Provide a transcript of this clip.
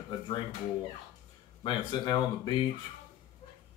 A drinkable, man, sitting out on the beach.